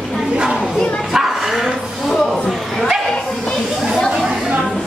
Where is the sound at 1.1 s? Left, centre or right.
Centre.